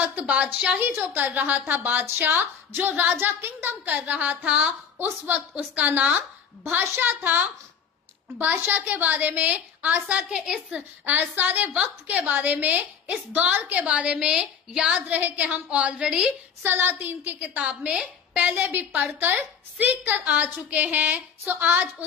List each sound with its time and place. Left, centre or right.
0.0 s a woman's voice: right
0.7 s a woman's voice: right
3.9 s a woman's voice: right
6.1 s a woman's voice: right
8.7 s a woman's voice: right
11.1 s a woman's voice: right; by 15.0 s centre
15.0 s a woman's voice: right
16.6 s a woman's voice: right
17.6 s a woman's voice: centre; by 21.8 s right